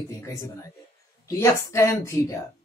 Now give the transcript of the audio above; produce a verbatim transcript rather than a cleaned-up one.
देखते हैं कैसे बनाया जाए। तो x tan theta.